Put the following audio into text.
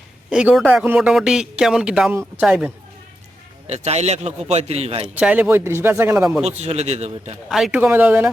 এই গরুটা এখন মোটামুটি কেমন কি দাম চাইবেন? চাইলে 1,35,000 ভাই। চাইলে 35, বেচা কেনা দাম বলো? 25 হলে দিয়ে দেবো এটা। আর একটু কমে দেওয়া যায় না?